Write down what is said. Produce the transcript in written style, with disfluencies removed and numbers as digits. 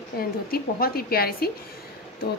धोती, बहुत ही प्यारी सी। तो।